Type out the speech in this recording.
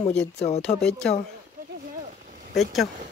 Mus ces txom thuaj 30, 30.